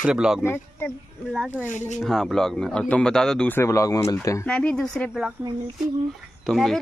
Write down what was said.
दूसरे ब्लॉग में। ब्लॉग में मिलेंगे। हाँ ब्लॉग में। और तुम बता दो दूसरे ब्लॉग में मिलते हैं। मैं भी दूसरे ब्लॉग में मिलती हूँ। तुम भी।